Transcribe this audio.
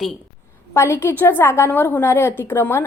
पालिकेच्या जागांवर होणारे अतिक्रमण.